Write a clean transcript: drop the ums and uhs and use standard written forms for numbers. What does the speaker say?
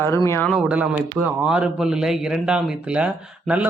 அருமையான உடல் அமைப்பு, 6 பல்லில் இரண்டாம் வீத்தில் நல்ல.